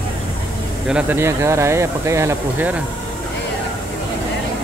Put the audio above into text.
Yo la tenía que dar a ella para que ella se la pusiera.